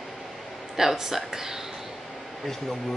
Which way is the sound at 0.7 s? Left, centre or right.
Centre.